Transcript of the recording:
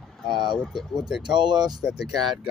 What they told us that the cat